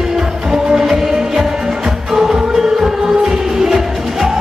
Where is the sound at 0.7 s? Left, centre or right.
Centre.